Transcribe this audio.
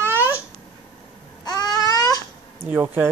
You okay?